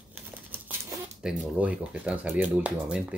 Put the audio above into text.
tecnológicos que están saliendo últimamente.